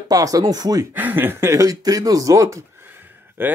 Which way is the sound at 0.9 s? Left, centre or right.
Right.